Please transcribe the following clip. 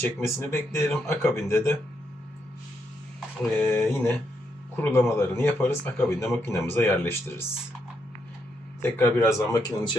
Çekmesini bekleyelim. Akabinde de yine kurulamalarını yaparız. Akabinde makinemize yerleştiririz. Tekrar birazdan makinenin.